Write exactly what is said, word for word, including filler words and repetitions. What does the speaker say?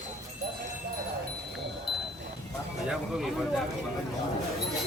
ระยะมันก็มีความยากของมัน